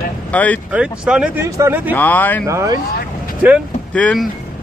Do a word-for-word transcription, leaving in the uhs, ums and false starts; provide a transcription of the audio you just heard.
Eight, Eight, staan net hier, staan net hier. Nine, Nine, ten, ten.